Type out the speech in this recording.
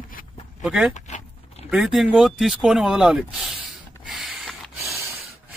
Okay, breathing తీసుకొని వదలాలి.